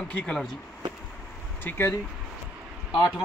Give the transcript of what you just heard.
पंखी कलर जी, ठीक है जी। 8वां।